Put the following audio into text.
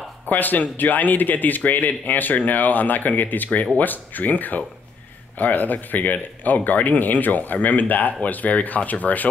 Question, do I need to get these graded? Answer, no, I'm not going to get these graded. What's Dreamcoat? All right, that looks pretty good. Oh, Guardian Angel. I remember that was very controversial.